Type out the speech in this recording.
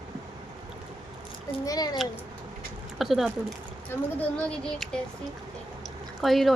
ഇങ്ങനെയാണ്. കുറച്ച് താത്തോടി. നമുക്ക് തിന്നു നോക്കിയിട്ട് ടേസ്റ്റ്. കയ്യിൽ.